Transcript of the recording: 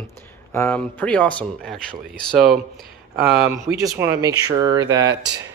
Pretty awesome, actually. So we just want to make sure that